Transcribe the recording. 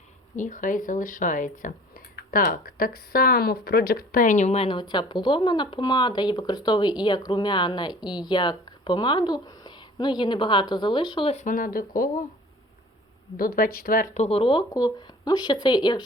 І хай залишається. Так, так само в Project Pan у мене оця поломана помада. Я використовую і як рум'яна, і як помаду. Ну, її небагато залишилось, вона до якого? До 24-го року. Ну, ще це, як